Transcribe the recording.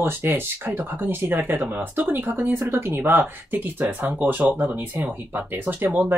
してしっかりと確認していただきたいと思います。特に確認するときには、テキストや参考書などに線を引っ張って、そして問題